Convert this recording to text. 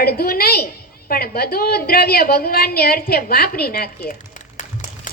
અડધું નહીં પણ બધું દ્રવ્ય ભગવાનને અર્થે વાપરી નાખીએ.